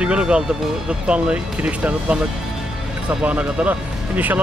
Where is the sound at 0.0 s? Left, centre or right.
Right.